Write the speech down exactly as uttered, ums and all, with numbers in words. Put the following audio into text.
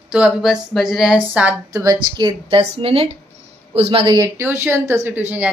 तो अभी बस बज रहे हैं सात बज के दस मिनट। उज़मा गई है ट्यूशन, तो उसके ट्यूशन जाने।